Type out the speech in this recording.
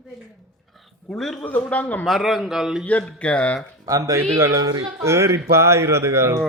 குளிர்றதை விட அங்க மரங்கள், இயற்கை, அந்த இதுகள் ஏறி பாயிறதுகள்.